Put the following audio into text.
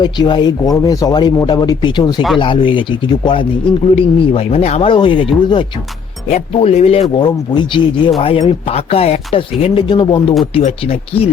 পারছি ভাই, এই গরমে সবারই মোটামুটি পেছন সেকে লাল হয়ে গেছে, কিছু করার নেই, ইনক্লুডিং মি ভাই, মানে আমারও হয়ে গেছে, বুঝতে পারছো? এত লেভেলের গরম পড়েছে যে ভাই আমি পাকা একটা সেকেন্ডের জন্য বন্ধ করতে পারছি না, কি।